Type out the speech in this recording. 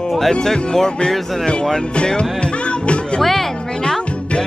I took more beers than I wanted to. When? Right now?